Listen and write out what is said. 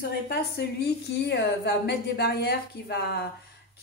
Serai pas celui qui va mettre des barrières, qui va